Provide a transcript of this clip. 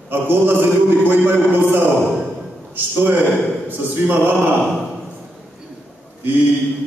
Ako odlaze ljudi koji imaju posao, što je sa svima vama? I